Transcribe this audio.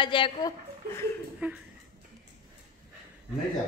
जय को। नहीं।